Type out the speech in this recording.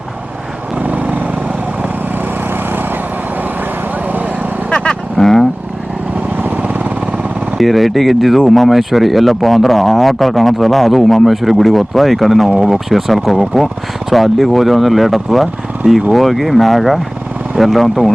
ಹಾಂ, ಈ ರೈಟಿಗೆ ಇದ್ದಿದ್ದು ಉಮಾಮಹೇಶ್ವರಿ. ಎಲ್ಲಪ್ಪ ಅಂದ್ರೆ ಆ ಕಡೆ ಕಾಣತ್ತದಲ್ಲ, ಅದು ಉಮಾಮಹೇಶ್ವರಿ ಗುಡಿಗೆ ಹೋಗ್ತದ. ಈ ಕಡೆ ನಾವು ಹೋಗ್ಬೇಕು, ಶಿರ್ಸಾಲ್ಗೆ ಹೋಗ್ಬೇಕು. ಸೊ ಅಲ್ಲಿಗೆ ಹೋದೆವು ಅಂದ್ರೆ ಲೇಟ್ ಆಗ್ತದ. ಈಗ ಹೋಗಿ ಮ್ಯಾಗ ಎಲ್ಲರಂತೂ.